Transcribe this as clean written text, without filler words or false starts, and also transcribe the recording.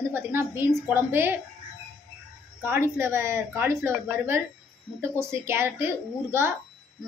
வந்து பார்த்திங்கன்னா பீன்ஸ் குழம்பு, காலிஃப்ளவர் வறுவல், முட்டைக்கோசு கேரட்டு ஊறுகாய்.